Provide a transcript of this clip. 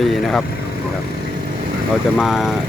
นะครับ เราจะมา